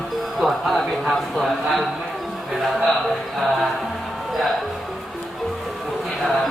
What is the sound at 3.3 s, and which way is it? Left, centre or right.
Speech, centre.